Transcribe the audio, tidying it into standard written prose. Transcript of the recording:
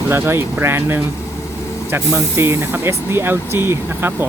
แล้วก็อีกแบรนด์หนึ่ง จากเมืองจีนนะครับ SDLG นะครับผม